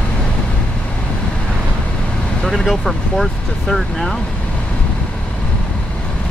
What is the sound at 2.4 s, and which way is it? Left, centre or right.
Speech, centre.